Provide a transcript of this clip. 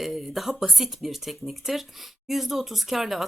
Daha basit bir tekniktir. %30 karla.